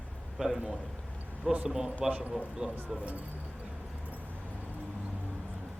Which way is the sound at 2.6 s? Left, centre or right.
Right.